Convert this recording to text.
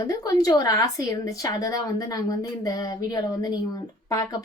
வந்து கொஞ்சம் ஒரு ஆசை இருந்துச்சு. அதை தான் வந்து நாங்கள் வந்து இந்த வீடியோவில் வந்து நீங்கள் பார்க்க.